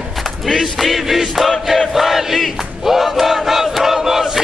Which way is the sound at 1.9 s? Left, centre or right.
Centre.